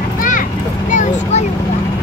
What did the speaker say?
मैं उसको लूंगा।